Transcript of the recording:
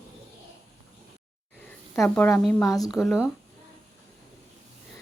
তারপর আমি মাছগুলো।